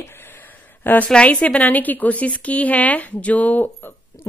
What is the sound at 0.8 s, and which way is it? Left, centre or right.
A woman's voice, left.